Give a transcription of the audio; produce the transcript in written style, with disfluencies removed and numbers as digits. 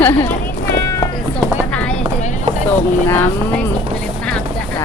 ส่งไทย ส่งน้ำ ส่งไปเล่นน้ำจ้ะ